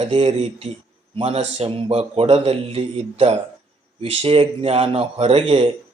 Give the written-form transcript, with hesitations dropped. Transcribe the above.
ಅದೇ ರೀತಿ ಮನಸ್ಸೆಂಬ ಕೊಡದಲ್ಲಿ ಇದ್ದ ವಿಷಯಜ್ಞಾನ ಹೊರಗೆ.